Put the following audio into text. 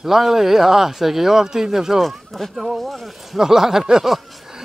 Lang geleden, ja, zeker een jaar of 10 of zo. Nog langer. Nog langer, ja.